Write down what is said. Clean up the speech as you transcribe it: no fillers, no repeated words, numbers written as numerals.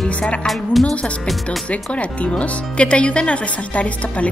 Utilizar algunos aspectos decorativos que te ayuden a resaltar esta paleta.